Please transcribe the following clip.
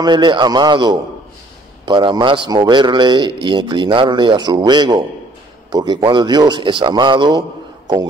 Llámele amado, para más moverle y inclinarle a su ruego, porque cuando Dios es amado, con